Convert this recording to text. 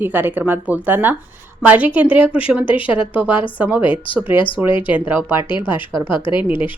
कार्यक्रमात बोलताना माजी केंद्रीय कृषीमंत्री शरद पवार समवेत सुप्रिया सुळे, जयंतराव पाटील, भास्कर भगरे, निलेश.